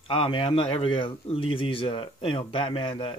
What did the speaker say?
Ah, man, I'm not ever gonna leave these, you know, Batman.